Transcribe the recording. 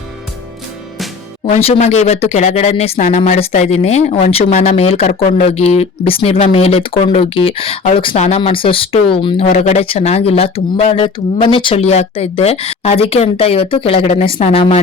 ವಂಶುಮಗೆ ಇವತ್ತು ಕೆಳಗಡೆನೆ ಸ್ನಾನ ಮಾಡಿಸ್ತಾ ಇದ್ದೀನಿ. ವಂಶುಮನ ಮೇಲ್ ಕರ್ಕೊಂಡೋಗಿ, ಬಿಸಿನೀರ್ನ ಮೇಲೆ ಎತ್ಕೊಂಡೋಗಿ ಅವಳಿಗೆ ಸ್ನಾನ ಮಾಡಿಸೋಷ್ಟು ಹೊರಗಡೆ ಚೆನ್ನಾಗಿಲ್ಲ. ತುಂಬಾ ಅಂದ್ರೆ ತುಂಬಾನೇ ಚಳಿ ಆಗ್ತಾ ಇದ್ದೆ. ಅದಕ್ಕೆ ಅಂತ ಇವತ್ತು ಕೆಳಗಡೆನೆ ಸ್ನಾನ.